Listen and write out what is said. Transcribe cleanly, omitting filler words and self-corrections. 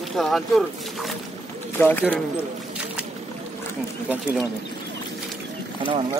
Sudah hancur. Sudah hancur ini. Ikan cilik, Mas. Mana, mana?